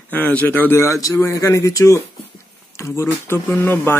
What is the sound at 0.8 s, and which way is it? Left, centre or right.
Speech, left.